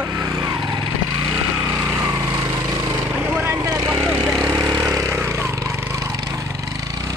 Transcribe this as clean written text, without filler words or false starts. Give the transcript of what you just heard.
अनि ओह्रालो बेला कस्तो हुन्छ?